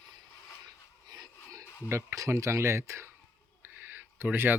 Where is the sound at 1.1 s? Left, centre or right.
Right.